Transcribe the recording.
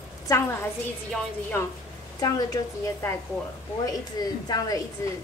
脏的还是一直用一直用，脏的就直接带过了，不会一直脏的一直。